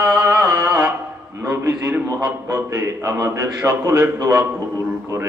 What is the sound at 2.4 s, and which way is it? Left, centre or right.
A man's voice, right.